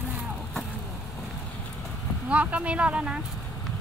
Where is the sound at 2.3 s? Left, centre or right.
Right.